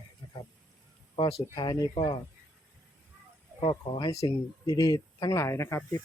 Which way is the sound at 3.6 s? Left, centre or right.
Left.